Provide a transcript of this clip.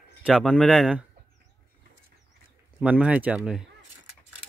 จับมันไม่ได้นะ มันไม่ให้จับเลย